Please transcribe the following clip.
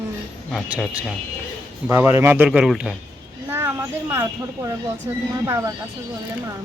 আচ্ছা আচ্ছা, বাবারে মারধর করে উল্টা? না, আমাদের মারধর করে বলছে তোমার বাবার কাছে বললে মার।